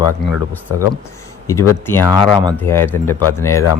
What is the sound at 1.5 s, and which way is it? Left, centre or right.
Speech, centre.